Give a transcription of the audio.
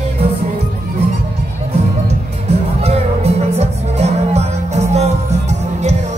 Quiero ni pensar si un día me faltas tú. Quiero.